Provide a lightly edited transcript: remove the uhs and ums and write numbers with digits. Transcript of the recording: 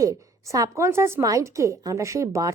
Subconscious মাইন্ডকে আমরা সেই বার্তা।